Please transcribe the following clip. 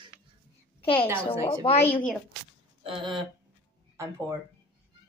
That was Okay, so why are nice of you. you here? I'm poor.